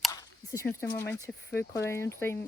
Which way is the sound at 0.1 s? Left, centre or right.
Centre.